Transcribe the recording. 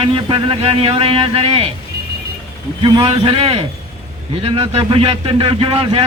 కానీ ప్రజలు కానీ ఎవరైనా సరే ఉద్యమాలు సరే, ఏదన్నా తప్పు చేస్తుంటే ఉద్యమాలు.